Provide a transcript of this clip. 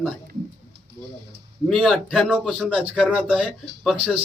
नाही. मी 98 पासून राजकारणात आहे. पक्ष.